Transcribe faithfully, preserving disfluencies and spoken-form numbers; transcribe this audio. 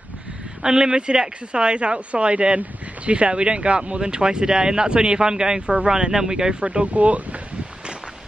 Unlimited exercise outside in. To be fair, we don't go out more than twice a day, and that's only if I'm going for a run and then we go for a dog walk.